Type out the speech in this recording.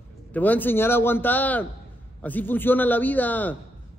Te voy a enseñar a aguantar. Así funciona la vida.